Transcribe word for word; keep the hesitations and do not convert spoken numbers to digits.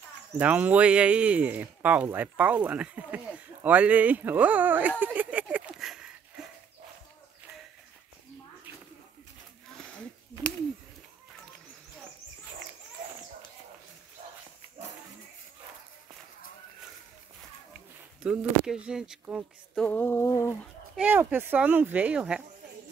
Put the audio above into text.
Dá um oi aí, Paula. É Paula, né? É. Olha aí. Oi! Tudo que a gente conquistou. É, o pessoal não veio, o resto.